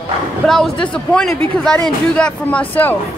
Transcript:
But I was disappointed because I didn't do that for myself.